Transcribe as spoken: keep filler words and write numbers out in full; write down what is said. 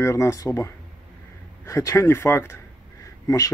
Наверное, особо. Хотя не факт. Машина.